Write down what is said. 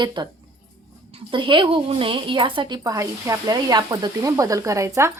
येतात. तर हे होऊ नये यासाठी पहा, इथे आपल्याला या पद्धतीने बदल करायचा.